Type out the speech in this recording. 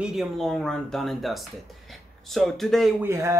Medium long run done and dusted. So today we have